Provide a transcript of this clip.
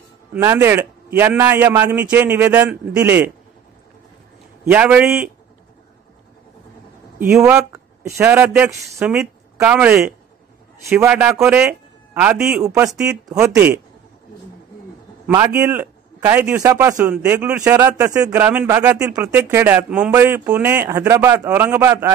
नांदेड यांना या मागणीचे निवेदन दिले. यावेळी युवक शहराध्यक्ष सुमित कांबळे, शिवा डाकोरे आदी उपस्थित होते. मागील काही दिवसापासून देगलूर शहरात तसेच ग्रामीण भागातील प्रत्येक खेड्यात मुंबई, पुणे, हैदराबाद, औरंगाबाद.